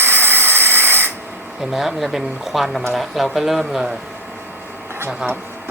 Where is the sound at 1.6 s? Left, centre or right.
Centre.